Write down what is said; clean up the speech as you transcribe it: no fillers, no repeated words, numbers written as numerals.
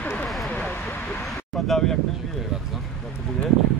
Padały jak ten wiek. Bardzo. Gratuluję.